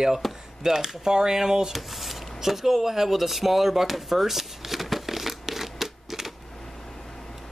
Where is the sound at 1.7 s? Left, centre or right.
Centre.